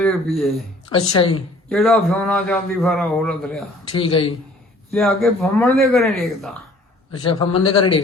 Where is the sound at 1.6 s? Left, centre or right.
Centre.